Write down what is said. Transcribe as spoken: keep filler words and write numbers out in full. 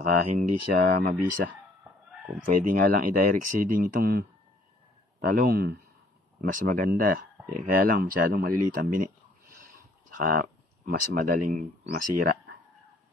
Saka hindi siya mabisa. Kung pwede nga lang i-direct seeding itong talong, mas maganda. Kaya lang masyadong maliliit ang bini. Saka mas madaling masira.